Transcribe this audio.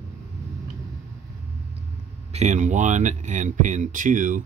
Pin 1 and pin 2